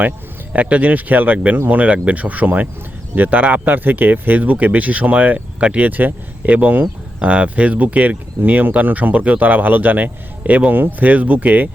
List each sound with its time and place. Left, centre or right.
0.5 s speech: right